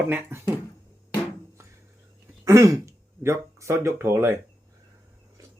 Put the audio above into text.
เนี่ย ยกซดยกโถเลย